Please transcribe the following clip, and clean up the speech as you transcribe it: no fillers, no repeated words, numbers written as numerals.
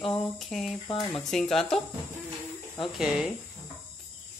Okay, bye. Mag-sing ka ato? Okay.